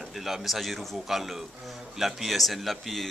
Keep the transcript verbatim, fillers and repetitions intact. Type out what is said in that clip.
De la messagerie vocale, l'A P I S N, l'A P I.